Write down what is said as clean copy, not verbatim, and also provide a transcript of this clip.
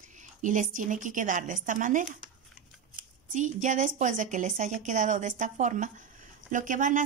Y les tiene que quedar de esta manera, ¿sí? Ya después de que les haya quedado de esta forma, lo que van a